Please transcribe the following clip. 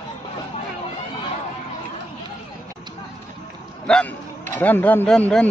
Run, run, run, run, run.